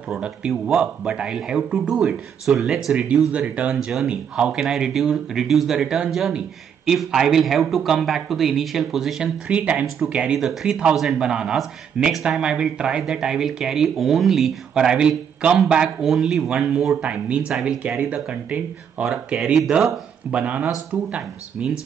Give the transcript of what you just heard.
Productive work, but I'll have to do it. So let's reduce the return journey. How can I reduce the return journey? If I will have to come back to the initial position 3 times to carry the 3000 bananas, next time I will try that I will carry only, or I will come back only one more time, means I will carry the content or carry the bananas 2 times, means.